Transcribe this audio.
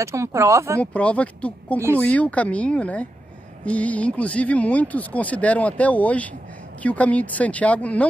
Como prova. Como prova que tu concluiu o caminho, né? E inclusive muitos consideram até hoje que o Caminho de Santiago não